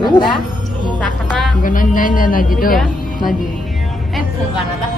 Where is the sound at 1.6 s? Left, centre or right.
Left.